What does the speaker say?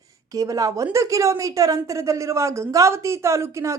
ಕೇವಲ 1 ಕಿಲೋಮೀಟರ್ ಅಂತರದಲ್ಲಿರುವ ಗಂಗಾವತಿ ತಾಲೂಕಿನ.